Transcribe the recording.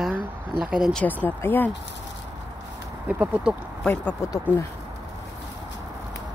Ang laki ng chestnut. Ayan. May paputok na.